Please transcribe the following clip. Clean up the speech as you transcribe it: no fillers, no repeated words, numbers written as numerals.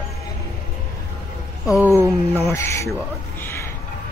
ওম নমঃ শিবায়।